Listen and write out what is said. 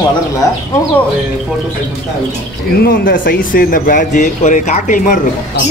வளரல, ஒரு 4 to 5 months தான் இருக்கும். இன்னும் இந்த சைஸ், இந்த பேட்ச் ஒரு காக்டெயில் மாதிரி இருக்கும்.